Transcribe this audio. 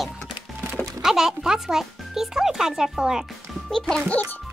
I bet that's what these color tags are for. We put them each.